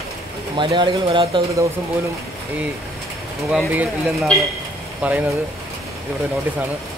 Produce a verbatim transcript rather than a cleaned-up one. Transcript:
മലയാളികൾ വരാത്ത ഒരു ദിവസം പോലും ഈ മൂകാംബികയിൽ ഇല്ലെന്നാണ് പറയുന്നത്. ഇവിടെ നോട്ടീസാണ്.